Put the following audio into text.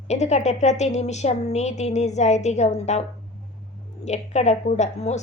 ఎందుకంటే ప్రతి నిమిషం నీతి నిజాయితీగా ఉంటావు. ఎక్కడ కూడా మోసం.